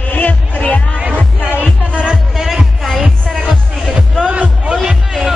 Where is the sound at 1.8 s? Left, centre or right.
Right.